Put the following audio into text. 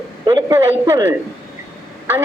எடுத்து வைத்தும்.